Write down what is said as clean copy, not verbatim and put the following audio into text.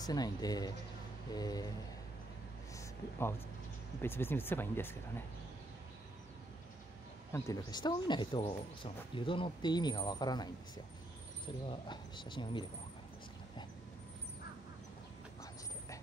せないんで、まあ、別々に写せばいいんですけどね。なんていうのか、下を見ないとその湯殿って意味がわからないんですよ。それは写真を見ればわかるんですけどね。こういう感じで。